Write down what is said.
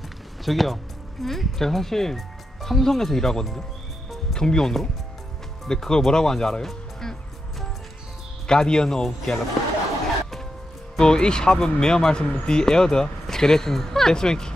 저기요. 응? 제가 사실 삼성에서 일하거든요. 경비원으로. 근데 그걸 뭐라고 하는지 알아요? 응. Guardian of Galaxy. So ich habe mehrmals die Erde gerettet. Deswegen.